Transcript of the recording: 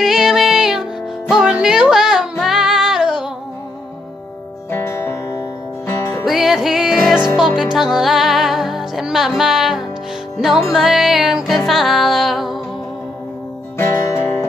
Him in for a new motto. But with his forked tongue lies in my mind, no man could follow.